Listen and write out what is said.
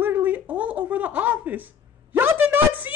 Literally all over the office. Y'all did not see